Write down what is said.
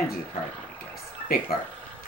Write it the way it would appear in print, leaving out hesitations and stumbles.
Is a part of it, I guess. Big part.